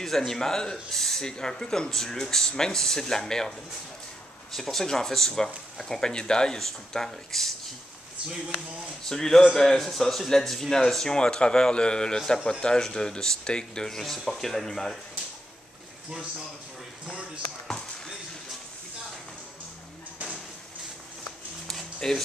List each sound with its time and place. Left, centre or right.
0.0 s speech: centre
8.3 s speech: centre
9.1 s speech: centre
17.0 s speech: centre
17.6 s basketball bounce: centre
21.6 s a sound: centre